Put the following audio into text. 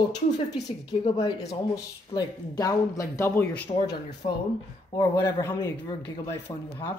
So 256 gigabyte is almost like down, like double your storage on your phone or whatever, how many gigabyte phone you have.